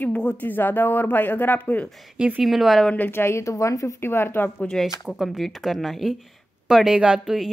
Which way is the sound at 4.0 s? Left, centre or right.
Left.